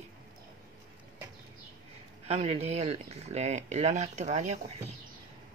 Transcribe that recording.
هعمل اللي هي اللي أنا هكتب عليها كحلي.